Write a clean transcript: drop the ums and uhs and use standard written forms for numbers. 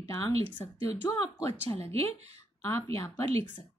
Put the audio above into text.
टांग लिख सकते हो, जो आपको अच्छा लगे आप यहाँ पर लिख सकते।